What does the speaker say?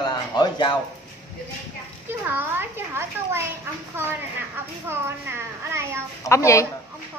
Là hỏi sao? Chứ hỏi có quen ông Khon nè, ông Khon nè ở đây không? Ông gì? Ông.